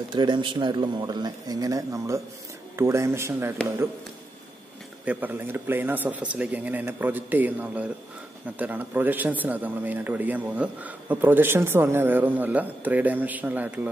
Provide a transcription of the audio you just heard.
Three dimensional ആയിട്ടുള്ള മോഡലിനെ എങ്ങനെ നമ്മൾ ടു ഡയമെൻഷണൽ ആയിട്ടുള്ള ഒരു പേപ്പർ അല്ലെങ്കിൽ ഒരു പ്ലെയിനാർ സർഫസിലേക്ക് എങ്ങനെ എന്നെ പ്രൊജക്റ്റ് ചെയ്യുന്നുള്ള ഒരു മെത്തേഡാണ് പ്രൊജക്ഷൻസിനകത്ത് നമ്മൾ മെയിനായിട്ട് പഠിക്കാൻ പോകുന്നത്. അപ്പോൾ പ്രൊജക്ഷൻസ് എന്ന് പറഞ്ഞാൽ വേറൊന്നുമല്ല, ത്രീ ഡയമെൻഷണൽ ആയിട്ടുള്ള